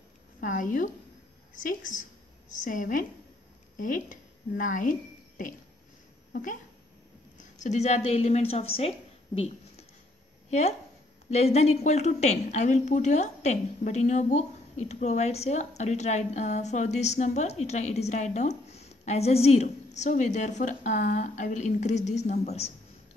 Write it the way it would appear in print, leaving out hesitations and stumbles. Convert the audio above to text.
5, 6, 7, 8, 9, 10. Okay, so these are the elements of set B. Here less than equal to 10, I will put here 10, but in your book it provides here, or it write for this number it is write down as a 0. So we therefore I will increase these numbers.